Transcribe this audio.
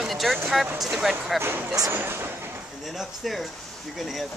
From the dirt carpet to the red carpet with this one. And then upstairs, you're going to have